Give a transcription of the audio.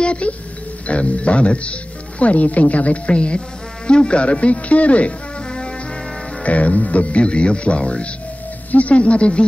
Debbie? And bonnets. What do you think of it, Fred? You gotta be kidding. And the beauty of flowers. You sent Mother